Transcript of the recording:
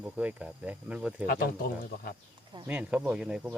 บ่เคยกลับเด้ มันบ่ถืก เอาตรงๆ เลยบ่ครับ ค่ะ แม่น เขาบอกอยู่ไหนครูบา